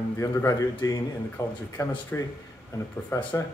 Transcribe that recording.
I'm the undergraduate dean in the College of Chemistry and a professor.